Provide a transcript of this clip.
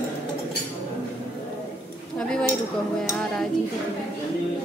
अभी वही रुका हुआ है, आ रहा है धीरे धीरे।